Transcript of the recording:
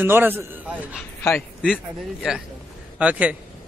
Not hi. This yeah. Okay.